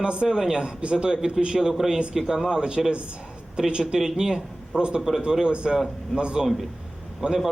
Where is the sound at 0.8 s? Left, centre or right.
Right; by 2.4 s centre.